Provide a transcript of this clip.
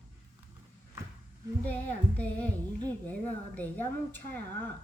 안 돼, 안 돼. 이리 내놔. 내 자동차야.